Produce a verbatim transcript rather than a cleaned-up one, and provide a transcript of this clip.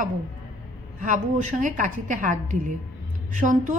খাবো। হাবু ওর সঙ্গে কাঁচিতে হাত দিলে। সন্তু।